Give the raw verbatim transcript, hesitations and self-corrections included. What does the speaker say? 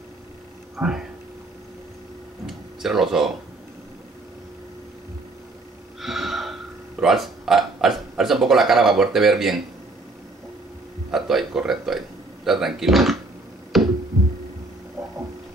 Ay. Cierra los ojos. Pero alza, alza, alza un poco la cara para poderte ver bien. Alto ahí, correcto ahí. Está tranquilo ahí.